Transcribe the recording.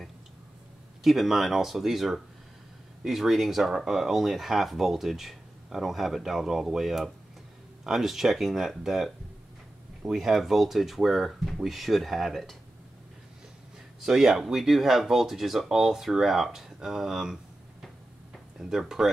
Keep in mind also, these readings are only at half voltage. I don't have it dialed all the way up. I'm just checking that we have voltage where we should have it. So yeah, we do have voltages all throughout, and they're present.